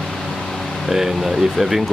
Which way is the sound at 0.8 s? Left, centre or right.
Centre.